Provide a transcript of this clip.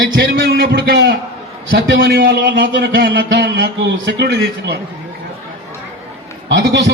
నేను చైర్మన్ ఉన్నప్పుడు ఇక్కడ సత్యమని వాళ్ళు నాతో నాకు సెక్యూరిటీ చేసిన వాళ్ళు. అందుకోసం.